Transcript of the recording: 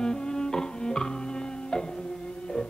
(no speech)